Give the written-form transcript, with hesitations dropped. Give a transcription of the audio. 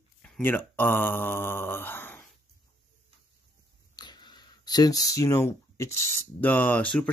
You know, since, you know, it's the Super